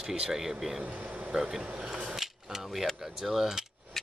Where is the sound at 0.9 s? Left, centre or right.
Right.